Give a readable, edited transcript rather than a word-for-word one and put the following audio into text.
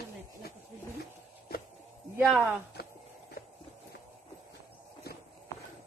Yeah.